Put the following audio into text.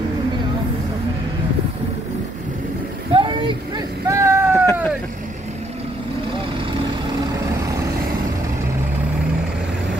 Merry Christmas!